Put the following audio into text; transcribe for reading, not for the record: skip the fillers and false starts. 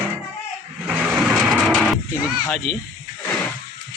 ఇది బాజీ.